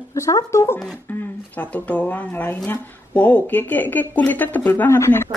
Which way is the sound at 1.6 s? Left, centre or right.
Centre.